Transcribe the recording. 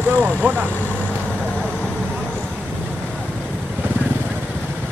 Nốt ạ.